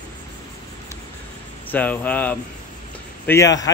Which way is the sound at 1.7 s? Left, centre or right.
Centre.